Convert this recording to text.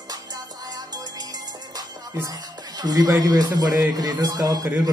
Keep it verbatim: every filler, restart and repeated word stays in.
इस प्यूडीपाई की वजह से बड़े क्रिएटर्स का करियर।